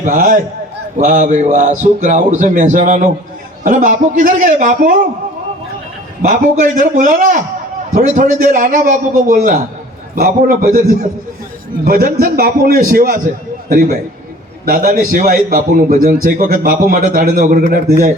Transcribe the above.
ભાઈ, વાહ ભાઈ વાહ, શું ક્રાઉડ છે મહેસાણાનો. અને બાપુ કિધર ગયે? બાપુ, બાપુ को इधर बुलाना, થોડી થોડી દેર આના બાપુ કો બોલના. બાપુનો ભજન, ભજન છે ને, બાપુની સેવા છે. હરીભાઈ, દાદાની સેવા એ જ બાપુનું ભજન છે. એક વખત બાપુ માટે તાળીનો ગડગડાટ થઈ જાય.